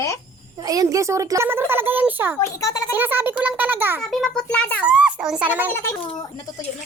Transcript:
Ayan guys, sorry Reklamador talaga yan siya. Uy, ikaw talaga. Sinasabi ko lang talaga. Sabi maputla daw. Unsa naman ilagay mo? Natutuyo na.